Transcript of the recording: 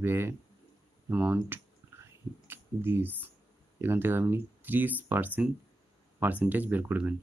Amount like this. এখান থেকে আপনি 30% পার্সেন্টেজ বের করবেন।